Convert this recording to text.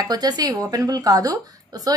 వచ్చేసి ఓపెనబుల్ కాదు. సో.